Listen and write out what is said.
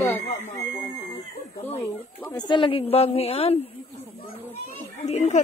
Basta lagi bag ni An. Diin ka.